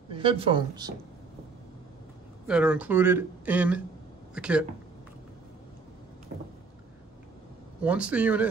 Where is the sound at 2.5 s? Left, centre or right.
Centre.